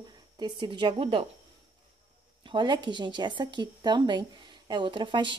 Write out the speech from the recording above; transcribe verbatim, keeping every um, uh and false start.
tecido de algodão. Olha aqui, gente, essa aqui também é outra faixinha.